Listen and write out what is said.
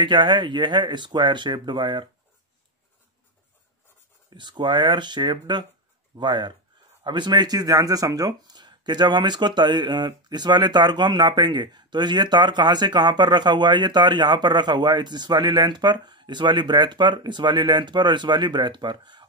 क्या है? ये है square shaped wire, square shaped wire. अब इसमें एक चीज ध्यान से समझो कि जब हम इसको इस वाले तार को हम नापेंगे तो ये तार कहाँ से कहाँ पर रखा हुआ है? ये तार यहाँ पर रखा हुआ है, इस वाली लेंथ पर, इस वाली ब्रेथ पर, इस वाली लेंथ पर और इस वाली ब्रेथ पर।